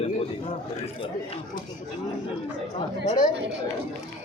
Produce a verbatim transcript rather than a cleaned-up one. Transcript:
Ready?